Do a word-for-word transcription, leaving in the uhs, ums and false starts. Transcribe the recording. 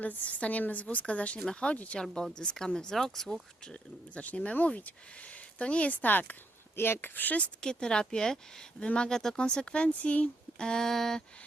Wstaniemy z wózka, zaczniemy chodzić albo odzyskamy wzrok, słuch, czy zaczniemy mówić. To nie jest tak. Jak wszystkie terapie, wymaga to konsekwencji. E,